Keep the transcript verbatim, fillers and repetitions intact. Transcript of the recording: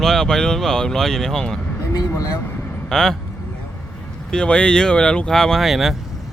ร้อยเอาไปหรือเปล่าเอ็มร้อยอยู่ในห้องอะ ไม่มีหมดแล้ว ฮะ หมดแล้ว ที่เอาไว้เยอะเวลาลูกค้ามาให้นะ